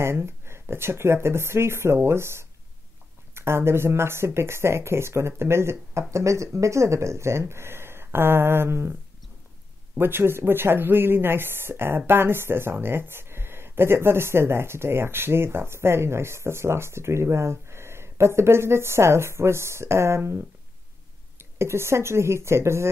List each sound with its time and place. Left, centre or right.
0.0 s speech: right
9.9 s speech: right